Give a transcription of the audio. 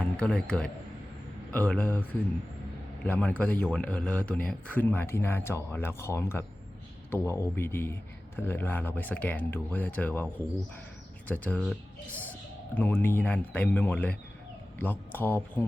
มันก็เลยเกิด Error ขึ้น แล้วมันก็จะโยน Error ตัวนี้ขึ้นมาที่หน้าจอแล้วพร้อมกับ ตัว OBD ถ้าเกิดเวลาเราไปสแกนดูก็จะเจอว่าโอ้โห จะเจอ นู่นนี่นั่นเต็มไปหมดเลย ล็อกคอพวง